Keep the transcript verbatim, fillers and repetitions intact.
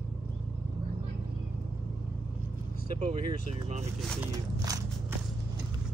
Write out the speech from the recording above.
Step over here so your mommy can see you.